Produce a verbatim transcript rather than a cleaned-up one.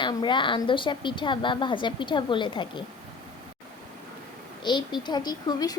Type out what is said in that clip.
আমরা আন্দোসা পিঠা বা ভাজা পিঠা বলে থাকি। এই পিঠাটি খুবই।